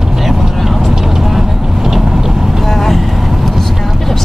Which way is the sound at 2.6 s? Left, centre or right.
Centre.